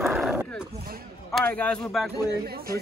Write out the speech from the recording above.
All right, guys, we're back with.